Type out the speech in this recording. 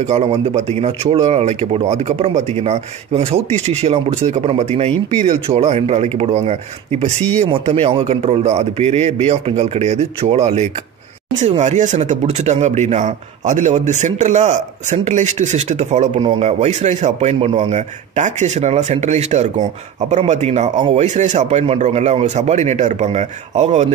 காலம் வந்து பார்த்தீங்கன்னா சோழா அழைக்கப்படும். அதுக்கப்புறம் பார்த்தீங்கன்னா இவங்க சவுத் ஈஸ்ட் ஏஷியாலாம் பிடிச்சதுக்கப்புறம் பார்த்தீங்கன்னா இம்பீரியல் சோழா என்று அழைக்கப்படுவாங்க. இப்போ சிஏ மொத்தமே அவங்க கண்ட்ரோல் தான். அது பேரே பே ஆஃப் பெங்கால் கிடையாது, சோழா லேக். இவங்க அரியாசனத்தை பிடிச்சிட்டாங்க அப்படின்னா அதில் வந்து சென்ட்ரலைஸ்டு சிஸ்டத்தை ஃபாலோ பண்ணுவாங்க. வைஸ்ராய்ஸை அப்பாயின்ட் பண்ணுவாங்க. டாக்ஸேஷன் எல்லாம் சென்ட்ரலைஸ்டாக இருக்கும். அப்புறம் பார்த்தீங்கன்னா அவங்க வைஸ்ராய்ஸை அப்பாயின்ட் பண்ணுறவங்கெல்லாம் அவங்க சபார்டினேட்டாக இருப்பாங்க. அவங்க வந்து